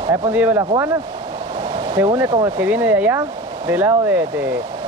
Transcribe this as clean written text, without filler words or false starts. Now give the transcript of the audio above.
Ahí donde vive la Juana, se une con el que viene de allá, del lado de